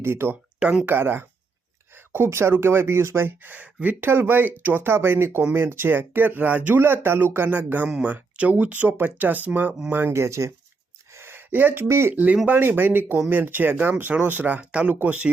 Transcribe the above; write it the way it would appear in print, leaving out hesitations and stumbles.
દીધો ટંકારા. ખૂબ સારું કહેવાય પિયુષભાઈ. વિઠ્ઠલભાઈ ચોથાભાઈની કોમેન્ટ છે કે રાજુલા તાલુકાના ગામમાં 1450માં માંગે છે. HB લીંબાણીભાઈની કોમેન્ટ છે, ગામ સણોસરા, તાલુકો.